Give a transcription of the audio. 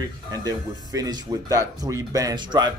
And then we finish with that 3-band stripe.